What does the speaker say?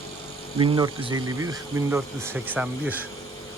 1451, 1481.